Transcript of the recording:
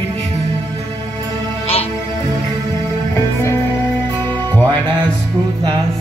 Quite as good as.